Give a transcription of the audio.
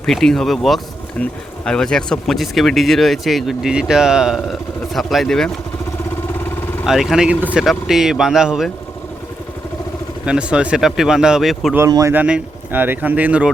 Fitting হবে box. আর পাশে 125 কেবি DG রয়েছে, এই ডিজিটা সাপ্লাই দেবে। আর এখানে কিন্তু সেট আপটি বাঁধা হবে, এখানে সেট আপটি বাঁধা হবে ফুটবল ময়দানে। আর এখান থেকে কিন্তু রোড।